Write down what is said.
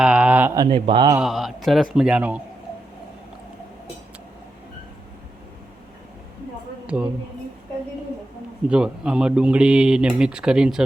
અને ભાત સરસ મજાનો. તો જો આમાં ડુંગળીને મિક્સ કરીને.